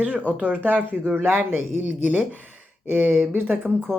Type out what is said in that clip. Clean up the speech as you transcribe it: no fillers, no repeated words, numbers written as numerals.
Otoriter figürlerle ilgili bir takım